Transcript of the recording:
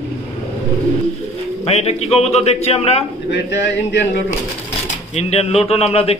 ভাই এটা কি কবুতর দেখছি আমরা? এটা Indian lotion. Indian lotion আমরা।